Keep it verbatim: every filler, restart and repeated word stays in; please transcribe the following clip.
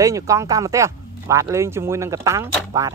លេងកង់កម្មផ្ទះបាទលេងជាមួយនឹងកតាំងបាទ។